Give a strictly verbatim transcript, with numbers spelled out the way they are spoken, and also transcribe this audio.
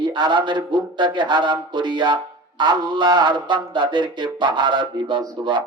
আরামের ঘুমটাকে হারাম করিয়া আল্লাহর বান্দাদেরকে পাহারা দিবা। সুবহানাল্লাহ।